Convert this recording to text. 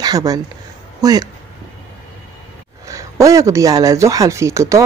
الحمل، ويقضي على زحل في قطاع.